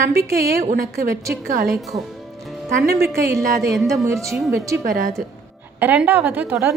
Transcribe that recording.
நம்பிக்கையே உனக்கு வெற்றிக்கு அழைக்கும். தன்னம்பிக்கை இல்லாத எந்த முயற்சியும் வெற்றி பெறாது. ரெண்டாவது, தொடர்ந்து.